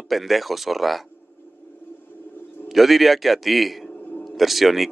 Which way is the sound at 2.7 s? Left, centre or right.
Centre.